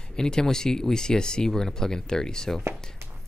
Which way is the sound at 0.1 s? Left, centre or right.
Centre.